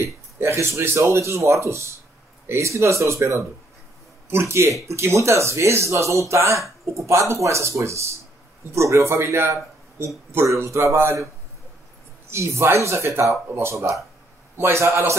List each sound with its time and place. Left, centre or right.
0.0 s speech: right
12.3 s speech: right